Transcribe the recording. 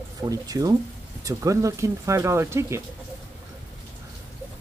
42. It's a good looking $5 ticket.